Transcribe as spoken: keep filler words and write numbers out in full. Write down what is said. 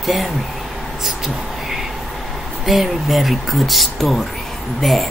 Very story. Very, very good story. Very.